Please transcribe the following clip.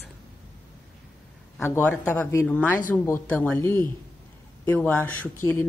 Agora tava vindo mais um botão ali, eu acho que ele